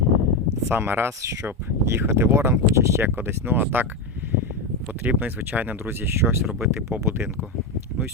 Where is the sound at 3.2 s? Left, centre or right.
Right.